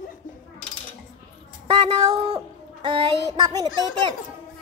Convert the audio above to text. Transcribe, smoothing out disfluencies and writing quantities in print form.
តើនៅអើយ10វិនាទីទៀត។